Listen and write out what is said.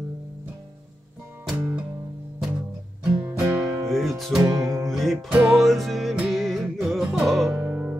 It's only poison in the heart.